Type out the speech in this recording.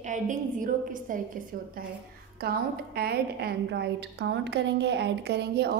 Adding zero किस तरीके से होता है? Count, add and write. Count करेंगे, ऐड करेंगे और।